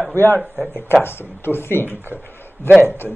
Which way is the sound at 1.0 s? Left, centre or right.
Left.